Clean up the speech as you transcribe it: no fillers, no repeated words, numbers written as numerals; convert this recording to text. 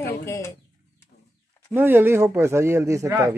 El que... No, y el hijo, pues ahí él dice está bien.